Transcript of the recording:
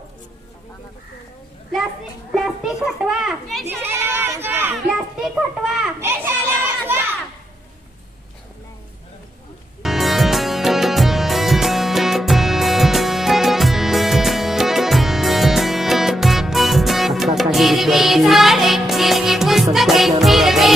Plastic हटवा, plastic हटवा. आता काही हिरवी विद्यार्थी झाडे, हिरवी पुस्तके, हिरवे.